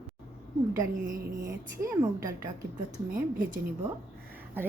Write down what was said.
মুগ ডাল নিয়ে নিয়েছি। মুগ ডালটাকে প্রথমে ভেজে নিব। আর